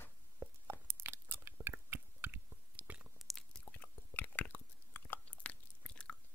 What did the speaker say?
Solo per un amore impossibile di cui non può parlare con nessuno.